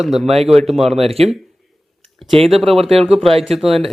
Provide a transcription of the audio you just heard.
നിർണായകമായിട്ട് മാറുന്നതായിരിക്കും. ചെയ്ത പ്രവൃത്തികൾക്ക് പ്രായശ്ചിത്തം.